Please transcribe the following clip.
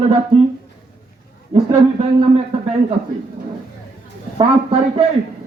যাচ্ছি। ইসলামী ব্যাংক নামে একটা ব্যাংক আছে, 5 তারিখে।